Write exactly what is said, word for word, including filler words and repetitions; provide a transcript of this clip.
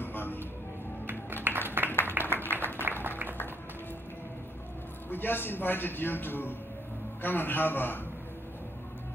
Mommy. We just invited you to come and have a